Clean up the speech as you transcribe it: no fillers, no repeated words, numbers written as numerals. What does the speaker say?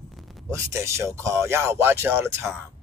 What's that show called? Y'all watch it all the time.